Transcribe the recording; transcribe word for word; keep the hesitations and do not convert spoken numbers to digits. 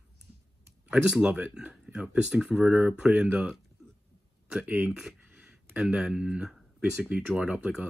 I just love it. You know, piston converter, put it in the, the ink, and then basically draw it up like a